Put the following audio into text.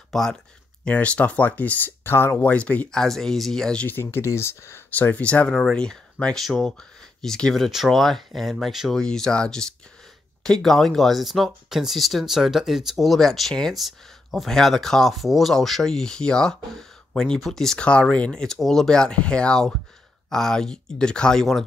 But, you know, stuff like this can't always be as easy as you think it is. So if you haven't already, make sure you give it a try and make sure you just keep going, guys. It's not consistent, so it's all about chance of how the car falls. I'll show you here. When you put this car in, it's all about how the car you want to